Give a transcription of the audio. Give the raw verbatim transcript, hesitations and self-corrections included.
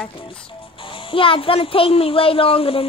Seconds. Yeah, it's gonna take me way longer than.